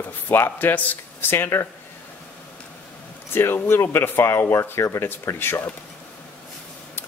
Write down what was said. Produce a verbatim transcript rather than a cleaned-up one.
With a flap disc sander. Did a little bit of file work here, but it's pretty sharp.